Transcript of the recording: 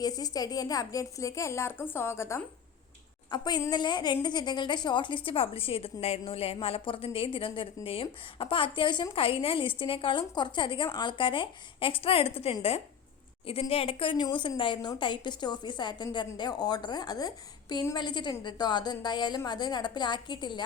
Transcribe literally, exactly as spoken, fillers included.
S C study and അപ്ഡേറ്റ്സിലേക്ക് എല്ലാവർക്കും സ്വാഗതം. അപ്പോൾ ഇന്നലെ രണ്ട് ജില്ലകളുടെ short list publish ചെയ്തിട്ടുണ്ടായിരുന്നു അല്ലേ, മലപ്പുറത്തിന്റെയും തിരുവനന്തപുരത്തിന്റെയും. അപ്പോൾ അത്യാവശ്യം കഴിഞ്ഞ ലിസ്റ്റിനേക്കാളും കുറച്ചധികം ആൾക്കാരെ എക്സ്ട്രാ എടുത്തിട്ടുണ്ട്. ഇതിന്റെ ഇടയ്ക്കൊരു ന്യൂസ് ഉണ്ടായിരുന്നു, ടൈപ്പിസ്റ്റ് ഓഫീസ് അറ്റൻഡറിന്റെ ഓർഡർ അത് പിൻവലിച്ചിട്ടുണ്ട് കേട്ടോ. അതെന്തായാലും അത് നടപ്പിലാക്കിയിട്ടില്ല.